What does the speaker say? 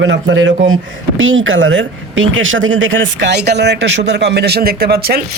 আপনার এরকম পিঙ্ক কালারের, পিঙ্কের সাথে কিন্তু এখানে স্কাই কালারের একটা সুতার কম্বিনেশন দেখতে পাচ্ছেন।